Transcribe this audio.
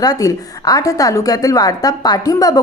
8 तालुक्यातील वाढता पाठिंबा.